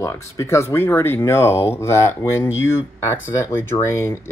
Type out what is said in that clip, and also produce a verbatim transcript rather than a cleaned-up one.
Plugs, because we already know that when you accidentally drain